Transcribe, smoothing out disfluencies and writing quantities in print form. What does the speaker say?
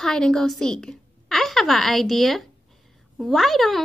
Hide and go seek. I have an idea. Why don't